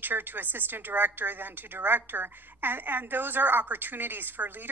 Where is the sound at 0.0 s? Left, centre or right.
Right.